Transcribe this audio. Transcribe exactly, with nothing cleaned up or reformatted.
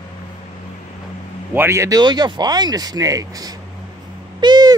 What do you do when you find the snakes? Beep.